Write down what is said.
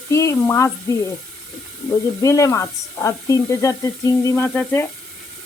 মাছ দিয়ে, ওই যে বেলে মাছ আর 3টে 4টে চিংড়ি মাছ আছে।